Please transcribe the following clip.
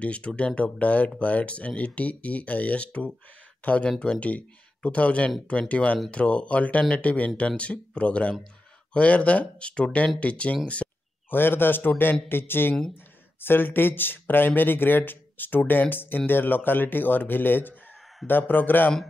Student of Diet, BITES and ETEIS 2020 2021 through alternative internship program, where the student teaching shall teach primary grade students in their locality or village. The program.